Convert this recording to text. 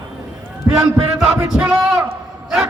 বিএনপির দাবি ছিল।